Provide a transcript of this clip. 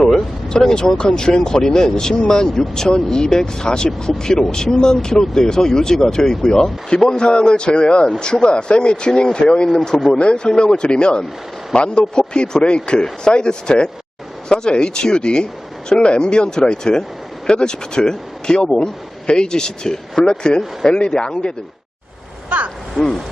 차량의 정확한 주행 거리는 10만 6,249km, 10만 km대에서 유지가 되어 있고요. 기본 사항을 제외한 추가 세미 튜닝 되어 있는 부분을 설명을 드리면 만도 4P 브레이크, 사이드 스텝, 사즈 HUD, 실내 ambient light, paddle shift, 기어봉, 베이지 시트, 블랙휠, LED 안개등. 오빠,